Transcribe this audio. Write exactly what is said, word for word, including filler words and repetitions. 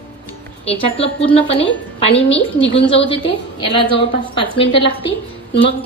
याच्यातलं पूर्णपणे पाणी मी निघून जाऊ देते. याला जवळपास पाच मिनिटं लागते. मग.